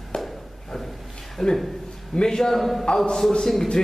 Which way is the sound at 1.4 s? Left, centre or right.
Centre.